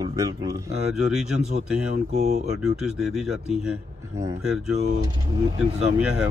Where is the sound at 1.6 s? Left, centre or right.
Right.